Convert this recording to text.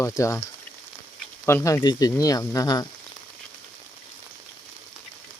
ก็จะ ค่อนข้างที่จะเงียบนะฮะ